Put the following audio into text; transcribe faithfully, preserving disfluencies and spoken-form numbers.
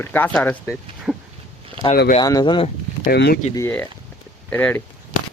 કાસા રસ્તે. હાલો ભાઈ, આને છે ને હવે મૂકી દઈએ. રેડી.